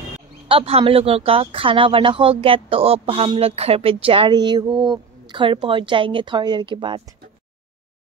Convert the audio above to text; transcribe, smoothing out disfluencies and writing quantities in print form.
अब हम लोगों का खाना वाना हो गया, तो अब हम लोग घर पे जा रही हूँ। घर पहुँच जाएंगे थोड़ी देर के बाद।